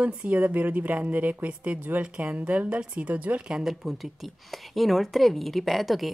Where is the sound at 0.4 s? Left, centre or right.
Right.